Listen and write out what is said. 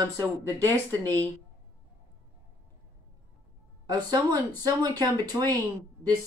So the destiny of someone come between this.